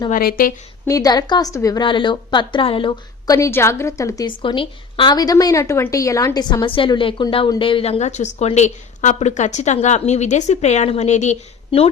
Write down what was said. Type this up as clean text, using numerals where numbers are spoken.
వారైతే మీ దరఖాస్తు వివరాలలో, పత్రాలలో కొన్ని జాగ్రత్తలు తీసుకొని ఆ విధమైనటువంటి ఎలాంటి సమస్యలు లేకుండా ఉండే విధంగా చూసుకోండి. అప్పుడు ఖచ్చితంగా మీ విదేశీ ప్రయాణం అనేది